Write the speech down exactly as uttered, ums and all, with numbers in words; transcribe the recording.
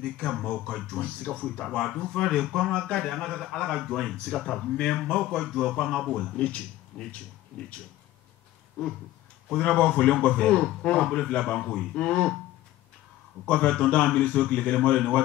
Bɛ kɛ maaw ka jɔn ye. Siga foyi t'a la. Wa a dun fɔra de ko an ka ka de an ka kɛ Ala ka jɔn ye. Siga t'a la. Mais maaw ka jɔn ko an ka b'o la. Ni tiɲɛ, ni tiɲɛ, ni tiɲɛ. Kodɔnnabaw folen kɔfɛ, k'an bolo fila b'an k'o ye. O kɔfɛ, tonton Amidu So tile kelen mɔlen nin waati.